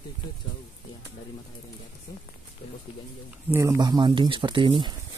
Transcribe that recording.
Ini lembah Manding seperti ini.